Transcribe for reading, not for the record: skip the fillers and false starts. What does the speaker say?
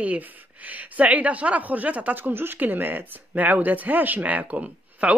سعيدة شرف خرجت عطاتكم جوج كلمات ما عاودتهاش معاكم.